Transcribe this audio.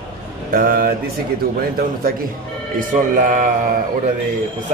Dice que tu oponente aún no está aquí y son la hora de.